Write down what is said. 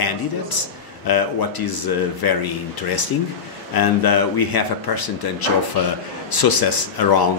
Candidates, what is very interesting, and we have a percentage of success around.